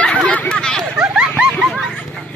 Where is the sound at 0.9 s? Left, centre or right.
Centre.